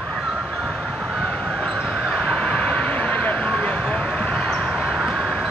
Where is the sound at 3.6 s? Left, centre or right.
Left.